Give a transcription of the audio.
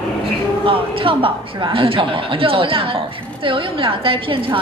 哦，畅宝是吧？畅宝啊，你叫畅宝是吗？对，因为我们俩在片场。